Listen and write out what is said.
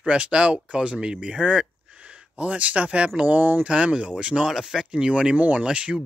Stressed out, causing me to be hurt. All that stuff happened a long time ago. It's not affecting you anymore unless you